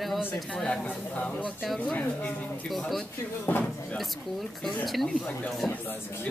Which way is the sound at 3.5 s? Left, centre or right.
Left.